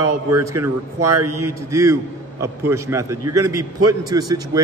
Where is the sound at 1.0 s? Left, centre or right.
Right.